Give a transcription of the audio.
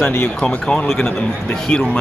San Diego Comic-Con, looking at the Hero.